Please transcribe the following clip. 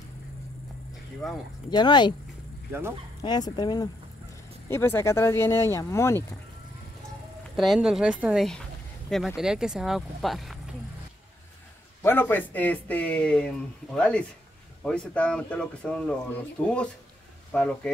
Aquí vamos. ¿Ya no hay? ¿Ya no? Ya se terminó. Y pues acá atrás viene doña Mónica, trayendo el resto de material que se va a ocupar. Bueno, pues, Odalis, hoy se está a meter lo que son los tubos para lo que